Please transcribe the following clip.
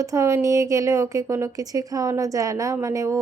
কোথাও নিয়ে গেলে ওকে কোনো কিছুই খাওয়ানো যায় না, মানে ও।